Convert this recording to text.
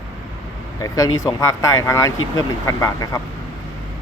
แต่เครื่องนี้ส่งภาคใต้ทางร้านคิดเพิ่ม 1,000 บาทนะครับ